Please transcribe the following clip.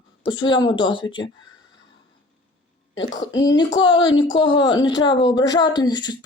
По своєму досвіді. Ніколи нікого не треба ображати, ні щось.